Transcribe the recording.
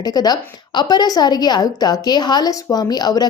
ಕರ್ನಾಟಕದ ಅಪರ ಸಾರಿಗೆ ಆಯುಕ್ತ ಕೆ ಹಾಲಸ್ವಾಮಿ ಅವರ.